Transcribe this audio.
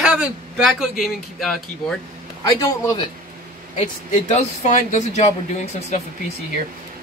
I have a backlit gaming keyboard. I don't love it. It does fine, does a job. We're doing some stuff with PC here.